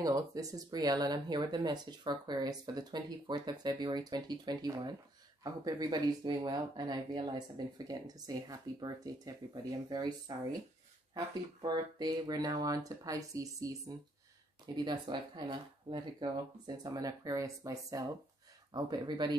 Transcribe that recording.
This is Brielle, and I'm here with a message for Aquarius for the 24th of February, 2021. I hope everybody's doing well, and I realize I've been forgetting to say happy birthday to everybody. I'm very sorry. Happy birthday. We're now on to Pisces season. Maybe that's why I've kind of let it go since I'm an Aquarius myself. I hope everybody